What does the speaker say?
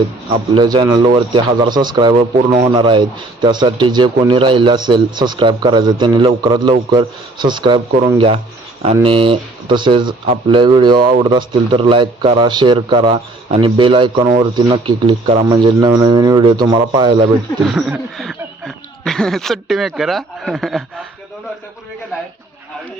आपल्या चॅनलवरती 1000 सबस्क्रायबर पूर्ण होणार आहेत. त्यासाठी जे कोणी राहिले असेल सबस्क्राईब करायचं, त्यांनी लवकरात लवकर सबस्क्राईब करून घ्या. आणि तसेच आपले व्हिडिओ आवडत असतील तर लाईक करा, शेअर करा आणि बेल आयकॉनवरती नक्की क्लिक करा, म्हणजे नवनवीन व्हिडिओ तुम्हाला पाहायला भेटतील. सुट्टी मेकर हा. 2 वर्षापूर्वी का नाही आम्ही.